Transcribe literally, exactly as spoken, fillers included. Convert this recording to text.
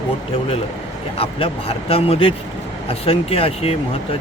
बोट ठेवलेलं की आपल्या भारतामध्येच असंख्य असे महत्त्वाचे.